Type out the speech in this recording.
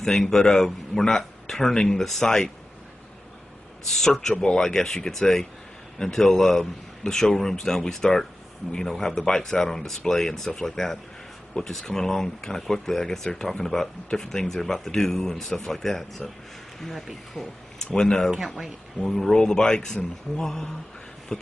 Thing, but we're not turning the site searchable, I guess you could say, until the showroom's done. We start, you know, have the bikes out on display and stuff like that, which is coming along kind of quickly. I guess they're talking about different things they're about to do and stuff like that. So that'd be cool. When can't wait. When we roll the bikes and put